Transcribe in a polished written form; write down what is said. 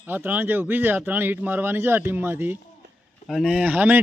આ ત્રણ જે ઊભી છે, આ ત્રણ હિટ મારવાની છે આ ટીમમાંથી. અને સામેની.